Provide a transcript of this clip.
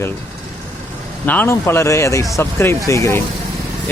நானும் பலரை அதை சப்ஸ்கிரைப் செய்கிறேன்.